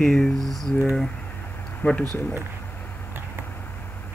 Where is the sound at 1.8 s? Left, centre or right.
Left.